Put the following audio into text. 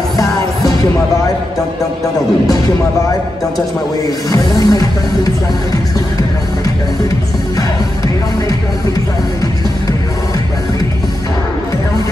Size. Don't kill my vibe, don't kill my vibe, don't touch my weed. They don't make them beats like they used to. They don't make them beats. They don't make them beats like they used to. They don't make them beats. They don't.